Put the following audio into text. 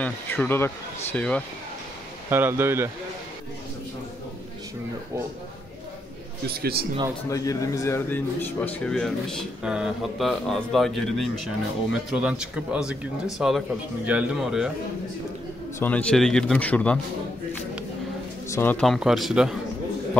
Şurada da şey var. Herhalde öyle. Şimdi o üst geçidin altında girdiğimiz yer değilmiş. Başka bir yermiş. Hatta az daha gerideymiş yani. O metrodan çıkıp azıcık gidince sağda kalıyor. Şimdi geldim oraya. Sonra içeri girdim şuradan. Sonra tam karşıda.